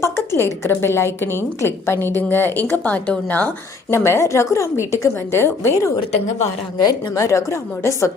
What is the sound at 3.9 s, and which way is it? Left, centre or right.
A woman's voice, left.